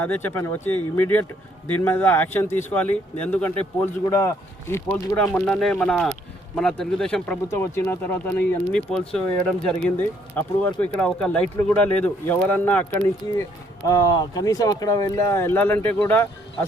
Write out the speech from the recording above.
అదే చెప్పాను, వచ్చి ఇమీడియట్ దీని మీద యాక్షన్ తీసుకోవాలి. ఎందుకంటే ఈ పోల్స్ కూడా మొన్ననే మన తెలుగుదేశం ప్రభుత్వం వచ్చిన తర్వాత అన్ని పోల్స్ వేయడం జరిగింది. అప్పుడు వరకు ఇక్కడ ఒక లైట్లు కూడా లేదు. ఎవరన్నా అక్కడి నుంచి కనీసం అక్కడ వెళ్ళాలంటే కూడా.